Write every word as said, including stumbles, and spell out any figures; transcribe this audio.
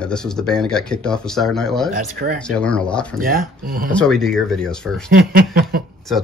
This was the band that got kicked off of Saturday Night Live? That's correct. See, I learned a lot from you. Yeah. Mm-hmm. That's why we do your videos first. So.